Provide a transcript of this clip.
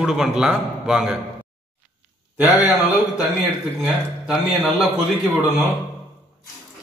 சூடு பண்ணலாம் வாங்க. தேவையான அளவுக்கு தண்ணி எடுத்துக்கங்க. தண்ணியை நல்லா கொதிக்க விடணும்.